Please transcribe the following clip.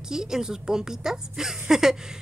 Aquí en sus pompitas.